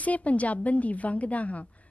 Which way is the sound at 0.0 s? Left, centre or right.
Left.